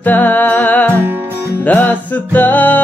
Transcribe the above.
दास्तां।